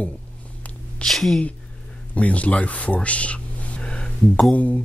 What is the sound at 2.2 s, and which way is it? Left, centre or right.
Speech, left.